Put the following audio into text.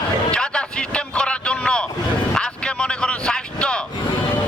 যা যা সিস্টেম করার জন্য আজকে মনে করেন স্বাস্থ্য।